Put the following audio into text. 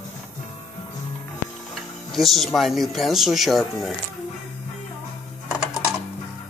This is my new pencil sharpener.